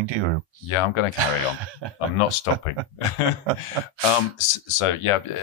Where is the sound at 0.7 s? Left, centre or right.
Left.